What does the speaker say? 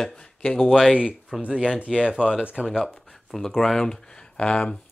Getting away from the anti-air fire that's coming up from the ground.